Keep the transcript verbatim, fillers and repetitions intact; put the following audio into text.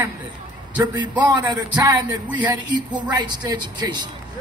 To be born at a time that we had equal rights to education.